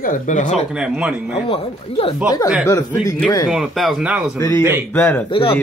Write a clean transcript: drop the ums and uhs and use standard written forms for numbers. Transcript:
We talking that money, man. You got a better 50 grand. Niggas doing $1,000 in a day. Better. They got